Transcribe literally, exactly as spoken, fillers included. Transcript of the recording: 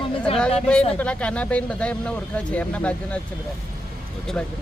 રવિભાઈ ને પેલા કાનાભાઈ ને બધા એમને ઓળખે છે, એમના બાજુના જ છે બધા એ બાજુ.